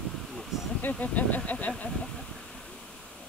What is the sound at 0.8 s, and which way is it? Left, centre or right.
Speech, left.